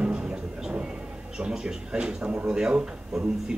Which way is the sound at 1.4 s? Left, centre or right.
Centre.